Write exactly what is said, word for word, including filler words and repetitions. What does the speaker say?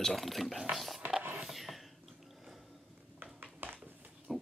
Up and ThinkPads.